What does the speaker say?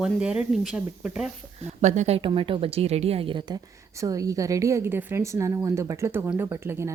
ಒಂದೆರಡು ನಿಮಿಷ ಬಿಟ್ಬಿಟ್ರೆ ಬದನೆಕಾಯಿ ಟೊಮೆಟೊ ಬಜ್ಜಿ ರೆಡಿ ಆಗಿರುತ್ತೆ. ಸೊ ಈಗ ರೆಡಿಯಾಗಿದೆ ಫ್ರೆಂಡ್ಸ್. ನಾನು ಒಂದು ಬಟ್ಲು ತೊಗೊಂಡು ಬಟ್ಲಿಗೆ.